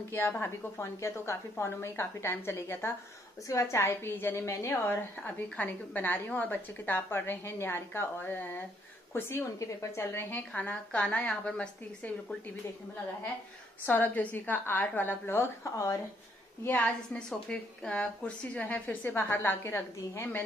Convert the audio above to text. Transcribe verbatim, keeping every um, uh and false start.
किया, भाभी को फ़ोन किया, तो काफ़ी फ़ोनों में ही काफ़ी टाइम चले गया था। उसके बाद चाय पी जने मैंने और अभी खाने बना रही हूँ। और बच्चे किताब पढ़ रहे हैं, निहारिका और खुशी, उनके पेपर चल रहे हैं। खाना खाना यहाँ पर मस्ती से बिल्कुल टीवी देखने में लगा है, सौरभ जोशी का आर्ट वाला ब्लॉग। और ये आज इसने सोफे कुर्सी जो है फिर से बाहर ला के रख दी है। मैंने।